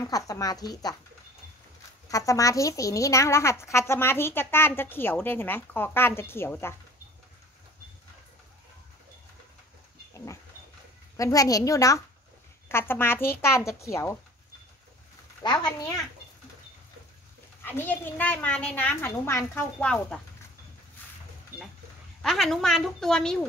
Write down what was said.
ขัดสมาธิจ้ะ ขัดสมาธิสีนี้นะรหัสขัดสมาธิจะก้านจะเขียวด้วยเห็นไหมคอก้านจะเขียวจ้ะ เห็นไหม เพื่อนๆเห็นอยู่เนาะ ขัดสมาธิก้านจะเขียว แล้วอันนี้ ยายพินได้มาในน้ำหนุมานเข้าเกว้าจ้ะ เห็นไหมแล้วหนุมานทุกตัวมีหู